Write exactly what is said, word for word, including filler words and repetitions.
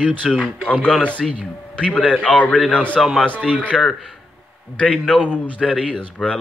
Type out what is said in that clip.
YouTube, I'm gonna see you. People that already done saw my Steve Kerr, they know who's that is, bro.